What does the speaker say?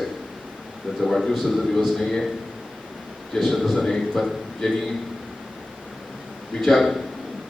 त्यांचा वाढदिवसाचा दिवस नाही आहे, ज्येष्ठ तसं नाही, पण ज्यांनी विचार.